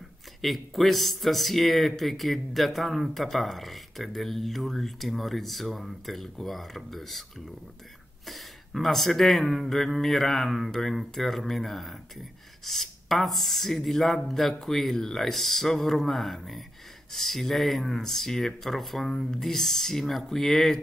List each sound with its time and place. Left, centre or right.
0.4 s speech: centre